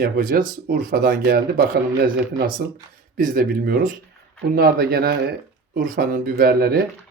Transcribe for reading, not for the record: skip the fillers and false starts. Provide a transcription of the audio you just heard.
Yapacağız. Urfa'dan geldi. Bakalım lezzeti nasıl? Biz de bilmiyoruz. Bunlar da gene Urfa'nın biberleri.